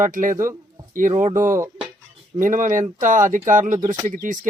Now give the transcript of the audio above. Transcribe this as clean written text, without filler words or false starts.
లేదు. ఈ road minimum ఎంత అధికారులు దృష్టికి తీసుకె.